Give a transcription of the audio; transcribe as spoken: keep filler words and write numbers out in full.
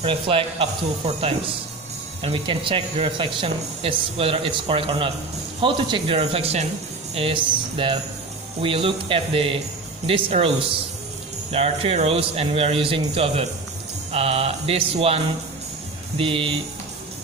Reflect up to four times, and we can check the reflection is whether it's correct or not. How to check the reflection is that we look at the these rows. There are three rows and we are using two of it. Uh, this one, the.